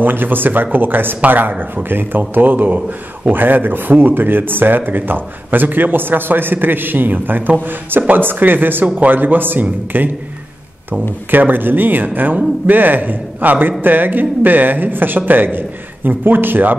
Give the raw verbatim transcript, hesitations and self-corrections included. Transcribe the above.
Onde você vai colocar esse parágrafo, ok? Então todo o header, o footer e et cetera e tal. Mas eu queria mostrar só esse trechinho, tá? Então você pode escrever seu código assim, ok? Então quebra de linha é um B R, abre tag, B R, fecha tag. Input, abre